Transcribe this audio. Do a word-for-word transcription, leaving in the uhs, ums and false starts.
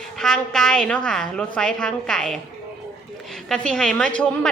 ทางไกลเนาะค่ะ รถไฟทางไกล ก็สิให้มาชม